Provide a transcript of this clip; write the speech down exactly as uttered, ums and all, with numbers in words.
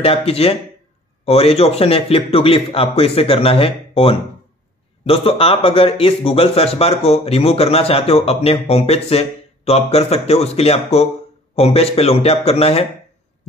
Tap कीजिए और ये जो ऑप्शन है flip to glyph, आपको इसे करना है ऑन। दोस्तों आप अगर इस Google search bar को रिमूव करना चाहते हो अपने होम पेज से तो आप कर सकते हो। उसके लिए आपको होम पेज पे लॉन्ग टैप करना है।